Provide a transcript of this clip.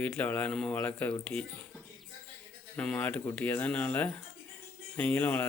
வீட்டில் நம்ம வளர்க்க குட்டி, நம்ம ஆட்டுக்குட்டி. அதனால் நீங்களும்.